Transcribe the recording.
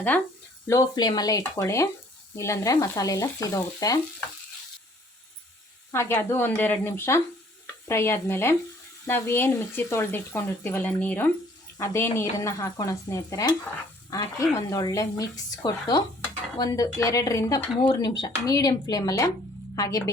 ಆಗ ಲೋ ಫ್ಲೇಮಲ್ಲೇ ಇಟ್ಕೊಳ್ಳಿ, ಇಲ್ಲಾಂದರೆ ಮಸಾಲೆ ಎಲ್ಲ ಸೀದೋಗುತ್ತೆ. ಹಾಗೆ ಅದು ಒಂದೆರಡು ನಿಮಿಷ ಫ್ರೈ ಆದಮೇಲೆ ನಾವೇನು ಮಿಕ್ಸಿ ತೊಳೆದಿಟ್ಕೊಂಡಿರ್ತೀವಲ್ಲ ನೀರು, ಅದೇ ನೀರನ್ನು ಹಾಕೋಣ ಸ್ನೇಹಿತರೆ. ಹಾಕಿ ಒಂದೊಳ್ಳೆ ಮಿಕ್ಸ್ ಕೊಟ್ಟು ಒಂದು 2ರಿಂದ 3 ನಿಮಿಷ ಮೀಡಿಯಮ್ ಫ್ಲೇಮಲ್ಲೇ ಹಾಗೆ.